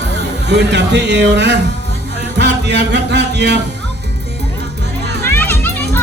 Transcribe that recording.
มือจับที่เอวนะ ท่าเตรียมครับท่าเตรียม